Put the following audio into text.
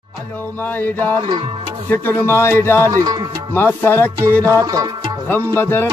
Hello my darling, sit my darling, ما سره کېنا ته غم بدر.